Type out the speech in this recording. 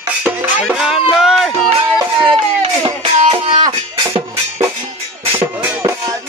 Magandoy.